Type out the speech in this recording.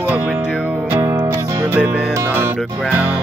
What we do, we're living underground.